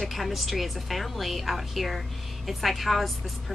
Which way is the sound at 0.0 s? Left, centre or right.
Centre.